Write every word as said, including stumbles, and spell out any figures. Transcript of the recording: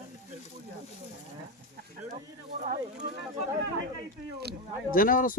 जनावर.